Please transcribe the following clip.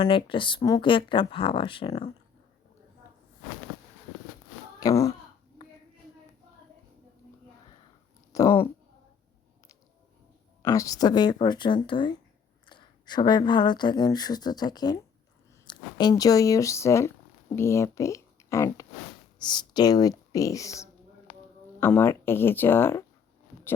মানে একটা স্মোকি একটা ভাব আসে না, কেমন? তো আজ তবে এই পর্যন্তই। সবাই ভালো থাকেন, সুস্থ থাকেন। Enjoy yourself, be happy and stay with peace. আমার এগিয়ে যাওয়ার।